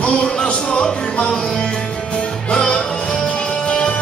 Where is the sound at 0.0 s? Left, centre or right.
Left.